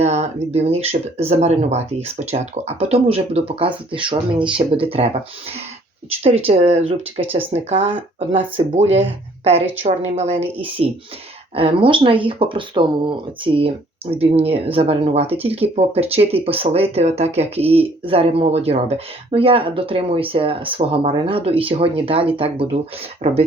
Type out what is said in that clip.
Відбивних, щоб замаринувати їх спочатку, а потім вже буду показувати, що мені ще буде треба. 4 зубчика часника, одна цибуля, перець чорний мелений і сіль. Можна їх по-простому, ці відбивні, замаринувати, тільки поперчити і посолити, отак як і зараз молодь робить. Ну, я дотримуюся свого маринаду і сьогодні далі так буду робити.